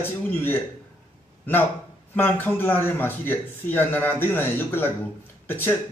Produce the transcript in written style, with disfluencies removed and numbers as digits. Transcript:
ကြီးဦးညူရဲ့နောက်မှန်ခေါင်းတလားထဲမှာရှိတဲ့ဆရာနရံသိန်းရဲ့ရုပ်ကလပ်ကိုတစ်ချက်။